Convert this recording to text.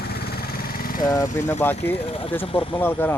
പിന്നെ ബാക്കി അത്യാവശ്യം പുറത്തുനിന്നുള്ള ആൾക്കാരാണ്.